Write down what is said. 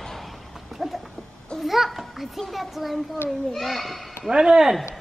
Was that? I think that's Len pulling it up. Lennon!